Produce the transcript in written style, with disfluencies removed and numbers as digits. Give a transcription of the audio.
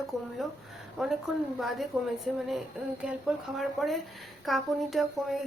কমলো, অনেকক্ষণ বাদে কমেছে, মানে ক্যালপল খাওয়ার পরে কাঁপুনিটা কমে।